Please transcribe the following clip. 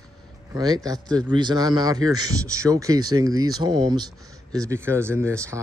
Right? That's the reason I'm out here showcasing these homes, is because in this